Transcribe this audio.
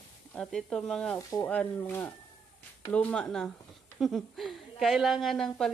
At ito mga upuan, mga luma na. Kailangan ng